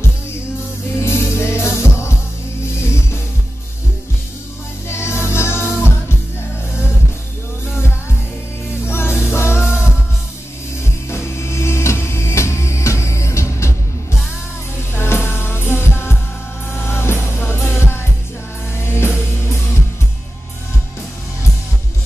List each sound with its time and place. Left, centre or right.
0.9 s music: left
4.8 s music: left
8.8 s music: left
10.8 s music: left
14.9 s music: left